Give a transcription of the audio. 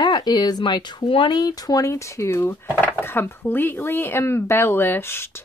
That is my 2022 completely embellished.